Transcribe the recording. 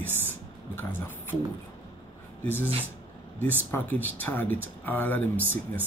This because of food. This package targets all of them sickness.